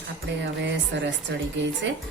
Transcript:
આપણે હવે સરસ ચડી ગઈ છે.